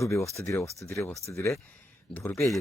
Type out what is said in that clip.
ধরবে, অস্তে ধীরে অস্তে ধীরে অস্তে ধীরে ধরবে। এই যে।